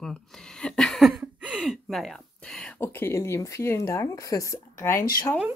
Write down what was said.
Naja, okay, ihr Lieben, vielen Dank fürs Reinschauen.